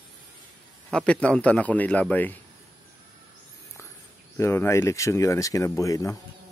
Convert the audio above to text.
Hapit na unta na ko ni ilabay. Pero na eleksyon gyud anis kinabuhi, no.